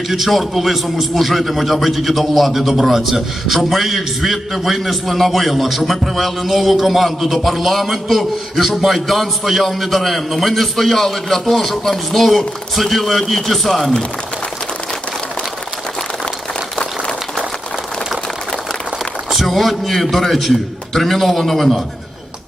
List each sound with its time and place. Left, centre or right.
0.1 s a man's voice: centre
16.7 s applause: centre
19.3 s a man's voice: centre